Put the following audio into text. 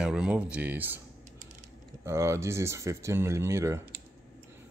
And remove this. This is 15 millimeter.